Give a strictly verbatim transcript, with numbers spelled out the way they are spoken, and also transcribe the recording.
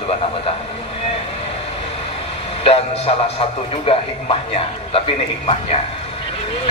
Subhanahu wa Ta'ala. Dan salah satu juga hikmahnya, tapi ini hikmahnya.